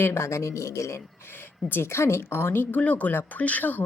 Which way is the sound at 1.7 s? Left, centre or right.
Left.